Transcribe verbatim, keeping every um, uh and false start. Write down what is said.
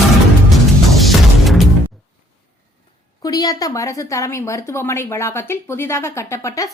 குடியாத்தம் அரசு தலைமை மருத்துவமனை வளாகத்தில் புதிதாக கட்டப்பட்ட.